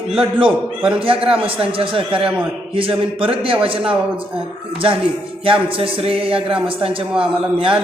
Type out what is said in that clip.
लढलो, परंतु या ग्रामस्थांच्या सहकार्यामुळे ही जमीन परत देवाच्या नावावर झाली. हे आमचं श्रेय या ग्रामस्थांच्यामुळे आम्हाला मिळालं.